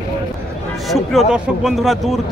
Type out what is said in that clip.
সুপ্রিয় দর্শক বন্ধুরা, দূর।